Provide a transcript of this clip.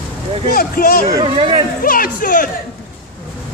Come on, Clark! Clarkson!